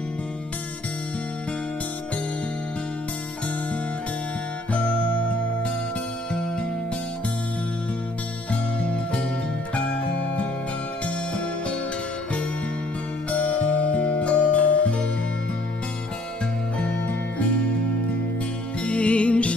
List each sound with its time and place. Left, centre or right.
8.8 s music: left
13.3 s music: left
18.9 s music: left